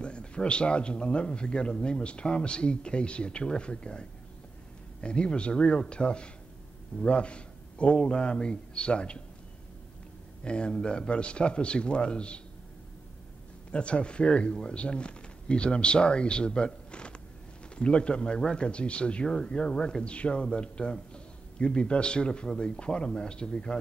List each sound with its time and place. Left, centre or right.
0.0 s a man's voice: left
10.4 s a man's voice: left
13.7 s a man's voice: left